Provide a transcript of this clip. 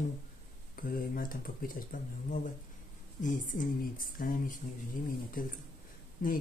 Który ma tam podpisać pewne umowę i z innymi stanami, z Ziemi, nie tylko. No i